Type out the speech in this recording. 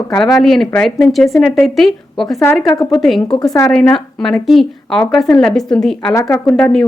కలవాలి అని ప్రయత్నం చేసినట్టయితే ఒకసారి కాకపోతే ఇంకొకసారైనా మనకి అవకాశం లభిస్తుంది. అలా కాకుండా నీవు